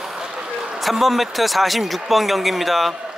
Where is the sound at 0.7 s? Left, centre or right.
Centre.